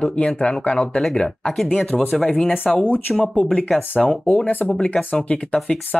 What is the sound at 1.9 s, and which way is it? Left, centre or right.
Speech, centre.